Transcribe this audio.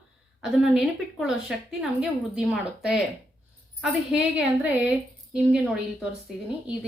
ಅದನ್ನು ನೆನಪಿಟ್ಕೊಳ್ಳೋ ಶಕ್ತಿ ನಮಗೆ ವೃದ್ಧಿ ಮಾಡುತ್ತೆ. ಅದು ಹೇಗೆ ಅಂದರೆ ನಿಮಗೆ ನೋಡಿ ಇಲ್ಲಿ ತೋರಿಸ್ತಿದ್ದೀನಿ. ಇದು.